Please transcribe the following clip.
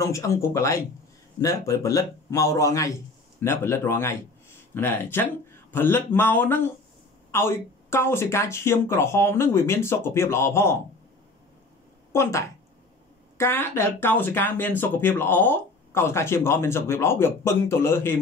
ក្នុងឆ្អឹងគ្រប់កន្លែងណា ផលិតមករាល់ថ្ងៃណា ផលិតរាល់ថ្ងៃណា។ អញ្ចឹងផលិតមកហ្នឹងឲ្យកោសិកាឈាមក្រហមហ្នឹងវាមានសុខភាពល្អផង។ ប៉ុន្តែការដែលកោសិកាមានសុខភាពល្អ កោសិកាឈាមក្រហមមានសុខភាពល្អ វាពឹងទៅលើ